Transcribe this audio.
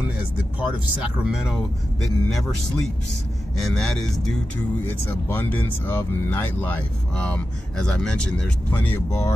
As the part of Sacramento that never sleeps, and that is due to its abundance of nightlife. As I mentioned, there's plenty of bars.